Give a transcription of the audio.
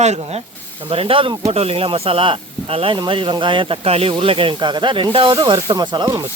இருக்குங்க. நம்ம ரெண்டாவது போட்டோம் இல்லைங்களா மசாலா, அதெல்லாம் இந்த மாதிரி வெங்காயம், தக்காளி, உருளைக்கிழங்குக்காக தான் ரெண்டாவது வறுத்த மசாலாவும் நம்ம.